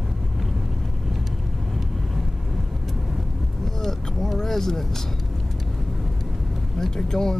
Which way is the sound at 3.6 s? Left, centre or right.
Centre.